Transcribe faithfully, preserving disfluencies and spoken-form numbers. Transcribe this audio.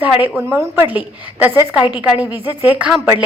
झाडे उन्मळून पडली, तसेच काही ठिकाणी विजेचे खांब पडले.